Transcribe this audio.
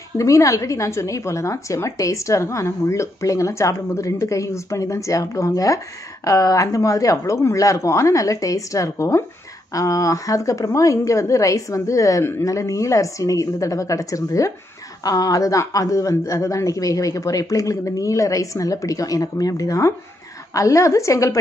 இந்த மீன் ஆல்ரெடி நான் சொன்னேன் போல தான் செம்ம டேஸ்ட்டாக இருக்கும். ஆனால் முள் பிள்ளைங்கள்லாம் சாப்பிடும்போது ரெண்டு கை யூஸ் பண்ணி தான் சாப்பிடுவாங்க. அந்த மாதிரி அவ்வளோ முள்ளாக இருக்கும், ஆனால் நல்லா டேஸ்ட்டாக இருக்கும். அதுக்கப்புறமா இங்கே வந்து ரைஸ் வந்து நல்ல நீள அரிசி இந்த தடவை கிடச்சிருந்து, அதை தான் இன்றைக்கி வேக வைக்க போகிறேன். பிள்ளைங்களுக்கு இந்த நீள ரைஸ் நல்லா பிடிக்கும், எனக்குமே அப்படி தான். அல்லாது செங்கல்பட்டு.